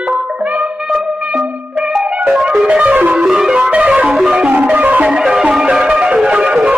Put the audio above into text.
(no speech)